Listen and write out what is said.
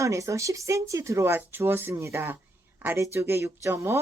선에서 10cm 들어와 주었습니다. 아래쪽에 6.5,